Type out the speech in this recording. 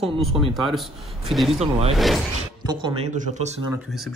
Nos comentários, fideliza no like. Tô comendo, já tô assinando aqui o recibo.